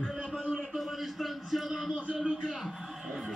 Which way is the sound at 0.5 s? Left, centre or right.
Centre.